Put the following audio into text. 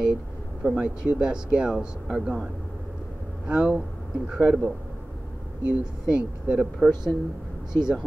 For my two best gals are gone. How incredible you think that a person sees a